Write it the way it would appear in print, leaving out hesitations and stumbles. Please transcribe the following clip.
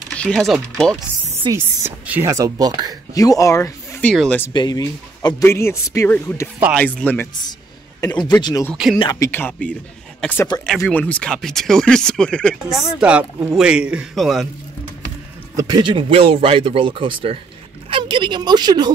She has a book. Cease. She has a book. You are fearless, baby. A radiant spirit who defies limits. An original who cannot be copied. Except for everyone who's copied Taylor Swift. Stop. Wait. Hold on. The pigeon will ride the roller coaster. I'm getting emotional.